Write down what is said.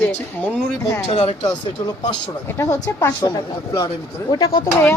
মন্নুরি বংশের আরেকটা আছে, এটা হলো 500 টাকা। এটা হচ্ছে 500 টাকা। প্লাটের ভিতরে। ওটা কত ভাইয়া?